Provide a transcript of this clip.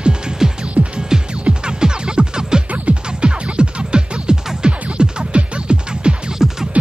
(no speech)